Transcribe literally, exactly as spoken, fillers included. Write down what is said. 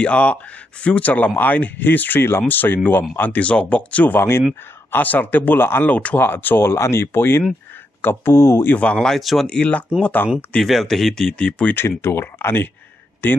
A future lam ain history lam soi nuam an ti zawk bawk. Chu wangin asar te bula an lo thu ha chawl ani poin kapu i wanglai chuan i lak ngotang ti vel te hi ti ti pui thin tur ani. Tin.